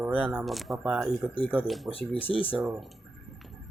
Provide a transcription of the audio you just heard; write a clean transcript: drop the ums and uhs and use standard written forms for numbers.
Ayan, magpapaikot-ikot. Yan po si BC. So,